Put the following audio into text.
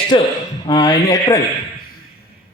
In April.